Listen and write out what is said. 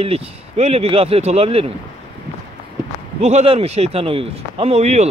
Böyle bir gaflet olabilir mi? Bu kadar mı şeytana uyulur? Ama uyuyorlar.